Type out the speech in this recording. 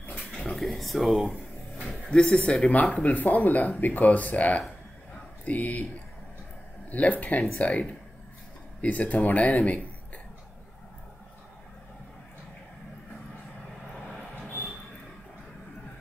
Okay, so this is a remarkable formula because the left hand side is a thermodynamic.